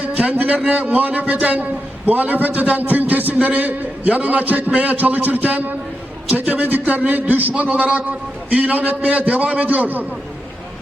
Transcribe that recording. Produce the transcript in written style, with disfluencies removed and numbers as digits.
Kendilerine muhalefet eden tüm kesimleri yanına çekmeye çalışırken çekemediklerini düşman olarak ilan etmeye devam ediyor.